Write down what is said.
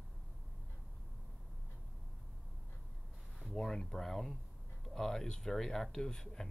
Warren Brown is very active and